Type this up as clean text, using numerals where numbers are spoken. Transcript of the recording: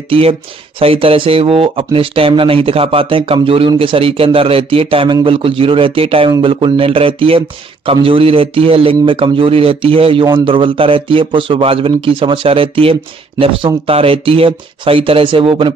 है, सही तरह से वो अपने स्टेमिना नहीं दिखा पाते हैं, कमजोरी उनके शरीर के अंदर रहती है, टाइमिंग बिल्कुल जीरो रहती है, टाइमिंग बिल्कुल नील रहती है, कमजोरी रहती है, लिंग में कमजोरी रहती है, यौन दुर्बलता रहती है, पुष्प बांझपन की समस्या रहती है, नपुंसकता रहती है, सही तरह से वो अपने।